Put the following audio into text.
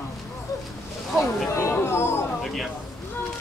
Again.